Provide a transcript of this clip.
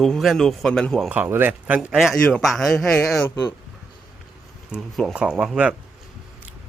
ดูเพื่อนดูคนมันห่วงของด้วยเลยทั้งไอ้เนี่ยอยู่กับปากให้ ห่วงของมาเพื่อน